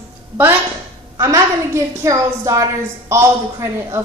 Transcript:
But I'm not going to give Carol's daughters all the credit of